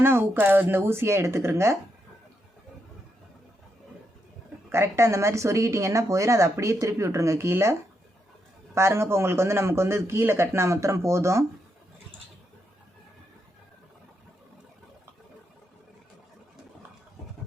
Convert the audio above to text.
இந்த ஊசியாக எடுத்துக்கிறோங்க. கரெக்டாக இந்த மாதிரி சொருகிட்டிங்கன்னா போயிடும். அதை அப்படியே திருப்பி விட்ருங்க கீழே. பாருங்கள், இப்போ உங்களுக்கு வந்து நமக்கு வந்து கீழே கட்டினா மாத்திரம் போதும்.